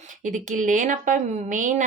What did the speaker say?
ಇದಕ್ಕಿಲ್ಲೇನಪ್ಪ main.